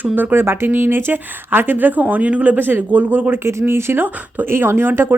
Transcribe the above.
সুন্দর করে বাটি নিয়ে নিয়েছে। আর কিন্তু দেখো অনিয়নগুলো বেশ গোল গোল করে কেটে নিয়েছিল। তো এই অনিয়নটা করে।